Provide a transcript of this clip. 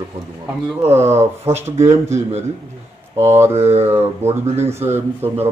खोलूंगा। हम लोग फर्स्ट गेम थी मेरी और बॉडी बिल्डिंग से तो मेरा।